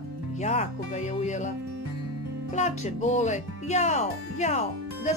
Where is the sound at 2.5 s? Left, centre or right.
Centre.